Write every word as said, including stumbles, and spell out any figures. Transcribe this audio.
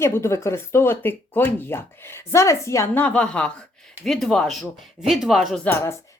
Я буду використовувати коньяк. Зараз я на вагах відважу, відважу зараз.